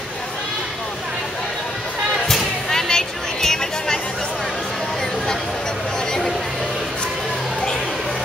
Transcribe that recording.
I majorly damaged my store.